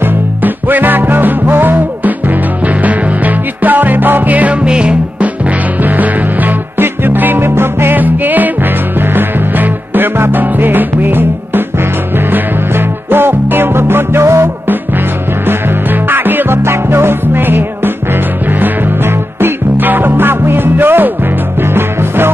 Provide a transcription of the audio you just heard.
When I come home, you start an argument just to keep me from asking where my blues head went. Walk in the front door, I hear the back door slam. Peep out of my window. So